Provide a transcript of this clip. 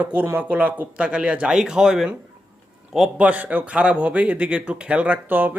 কোরমা কোলা কোপ্তা কালিয়া যাই খাওয়াবেন অভ্যাস খারাপ হবে, এদিকে একটু খেয়াল রাখতে হবে।